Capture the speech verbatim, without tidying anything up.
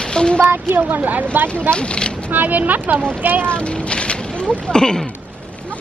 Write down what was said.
Tung ba chiêu, còn lại là ba chiêu đấm. Hai bên mắt và một cái um, cái múc.